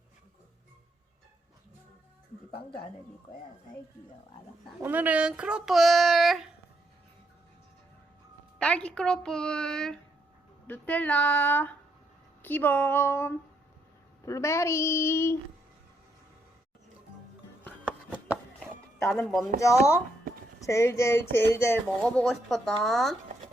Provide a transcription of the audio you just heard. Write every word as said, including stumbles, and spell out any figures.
이제 빵도 안 해줄 거야? 아이 귀여워. 알았어. 오늘은 크로플, 딸기 크로플, 누텔라, 기본, 블루베리. 나는 먼저 제일 제일 제일 제일 먹어보고 싶었던.